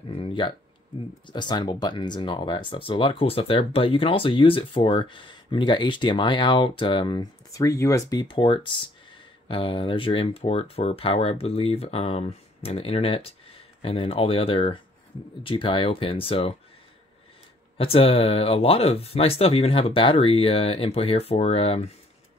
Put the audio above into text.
And you got assignable buttons and all that stuff. So a lot of cool stuff there. But you can also use it for, I mean, you got HDMI out, 3 USB ports. There's your import for power, I believe, and the internet, and then all the other GPIO pins. So that's a lot of nice stuff. You even have a battery input here for